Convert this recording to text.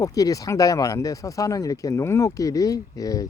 꽃길이 상당히 많은데 서산은 이렇게 농로길이